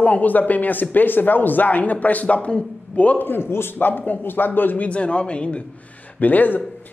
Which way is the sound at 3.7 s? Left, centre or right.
Left.